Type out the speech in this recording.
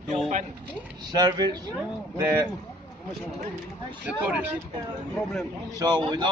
To service the tourists. So we don't.